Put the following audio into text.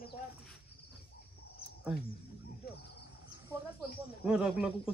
Ai. Wewe unataka kula kuku?